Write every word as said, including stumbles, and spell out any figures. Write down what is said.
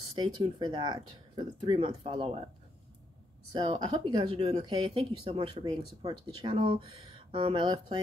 Stay tuned for that, for the three month follow-up. So I hope you guys are doing okay. Thank you so much for being support to the channel. Um, I love playing.